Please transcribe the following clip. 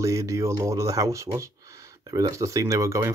lady or lord of the house was. Maybe that's the theme they were going